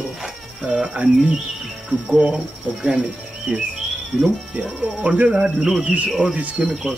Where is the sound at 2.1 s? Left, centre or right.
Centre.